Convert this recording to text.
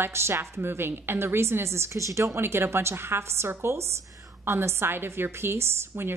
Shaft moving. And the reason is because you don't want to get a bunch of half circles on the side of your piece when you're